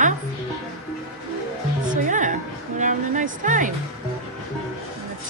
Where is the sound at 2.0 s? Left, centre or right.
Right.